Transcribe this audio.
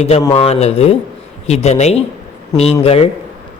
புனிதமானது. இதனை நீங்கள்.